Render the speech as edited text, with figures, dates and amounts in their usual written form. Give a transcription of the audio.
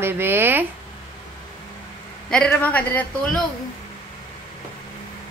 Bebe? Nari ra man ka diri tulog.